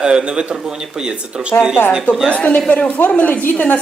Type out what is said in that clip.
Невитребувані паї, це трошки різні То просто не переоформили діти на.